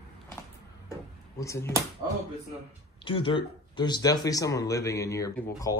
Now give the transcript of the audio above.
What's in here? I hope it's not. Dude, there's definitely someone living in here. We'll call.